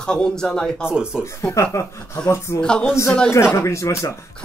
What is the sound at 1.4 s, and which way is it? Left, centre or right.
Speech, left.